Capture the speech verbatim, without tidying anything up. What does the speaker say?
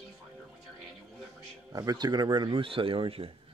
I bet you're gonna wear the moose today, aren't you?